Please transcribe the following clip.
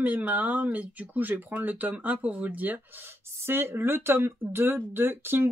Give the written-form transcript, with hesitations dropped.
Mes mains, mais du coup je vais prendre le tome 1 pour vous le dire. C'est le tome 2 de King.